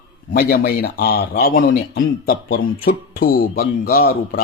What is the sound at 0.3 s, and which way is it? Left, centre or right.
A man's voice, left.